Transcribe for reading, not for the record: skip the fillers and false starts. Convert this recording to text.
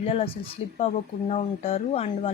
పిల్లలు అసలు స్లిప్ అవ్వకుండా ఉంటారు. అండ్.